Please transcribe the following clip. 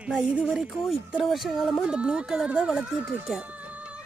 நான் இது வரைக்கும் இத்தனை வருஷ காலமாக இந்த ப்ளூ கலர் தான் வளர்த்திட்டு இருக்கேன்.